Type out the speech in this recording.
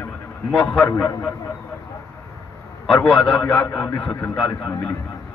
मुअख्खर हुई और वो आजादी आपको 1947 में मिली।